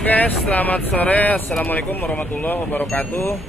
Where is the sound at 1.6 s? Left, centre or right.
Left.